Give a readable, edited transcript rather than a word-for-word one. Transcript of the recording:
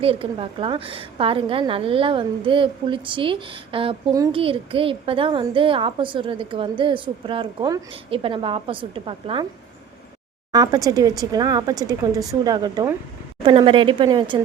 இருக்குன்னு பார்க்கலாம். பாருங்கள், நல்லா வந்து புளிச்சு பொங்கி இருக்குது. இப்போ தான் வந்து ஆப்பம் சுடுறதுக்கு வந்து சூப்பராக இருக்கும். இப்போ நம்ம ஆப்பம் சுட்டு பார்க்கலாம். ஆப்பச்சட்டி வச்சுக்கலாம். ஆப்பச்சட்டி கொஞ்சம் சூடாகட்டும். இப்போ நம்ம ரெடி பண்ணி வச்சிருந்த